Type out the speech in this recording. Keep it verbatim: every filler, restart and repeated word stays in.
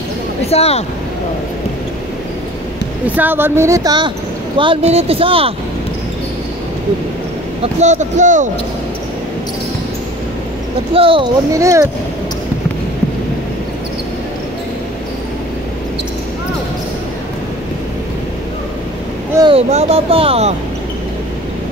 Isa. Isa, one minute ah. One minute isa. Tatlo, tatlo. Tatlo, one minute. Eh, mahaba pa.